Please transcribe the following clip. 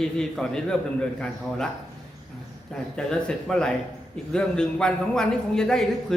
ที่ตอนนี้เริ่มดำเนินการทอละ จะเสร็จเมื่อไหร่อีกเรื่องหนึ่งวันสองวันนี้คงจะได้อีกผืน